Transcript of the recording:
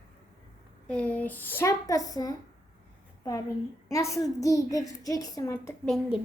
Şapkası Barbie'nin. Nasıl giydireceksin artık ben de.